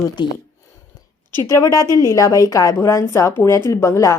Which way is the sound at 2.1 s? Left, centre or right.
Left.